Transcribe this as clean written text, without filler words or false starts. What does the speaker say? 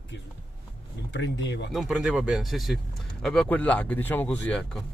Non prendeva. Non prendeva bene, sì. Aveva quel lag, diciamo così, ecco.